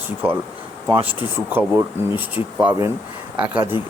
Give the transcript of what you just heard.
রাশিফল, 5টি সুখবর নিশ্চিত পাবেন। একাধিক।